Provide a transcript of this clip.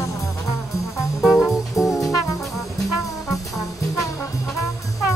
(no speech)